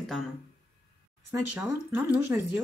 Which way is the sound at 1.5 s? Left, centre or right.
Centre.